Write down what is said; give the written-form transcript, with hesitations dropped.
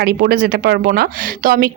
শাড়ি পরে যেতে পারবো না, তো আমি।